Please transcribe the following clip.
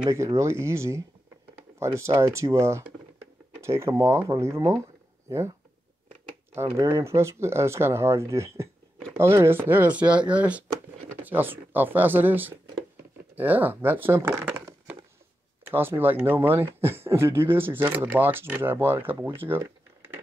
Make it really easy if I decide to take them off or leave them on. Yeah, I'm very impressed with it. It's kind of hard to do. Oh, there it is. There it is. See that, guys? See how fast that is? Yeah, that simple. Cost me like no money to do this except for the boxes, which I bought a couple weeks ago.